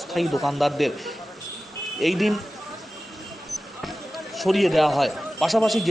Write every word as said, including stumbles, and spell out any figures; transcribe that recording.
অস্থায়ী দোকানদারদের এই দিন সরিয়ে দেওয়া হয়। পাশাপাশি।